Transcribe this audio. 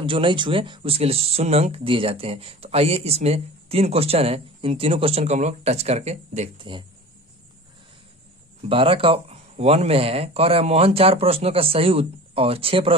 जो नहीं छुए उसके लिए 0 अंक दिए जाते हैं। तो आइए, इसमें 3 क्वेश्चन है, इन तीनों क्वेश्चन को हम लोग टच करके देखते हैं। 12 का 1 में है, कह रहा है मोहन 4 प्रश्नों का सही और 6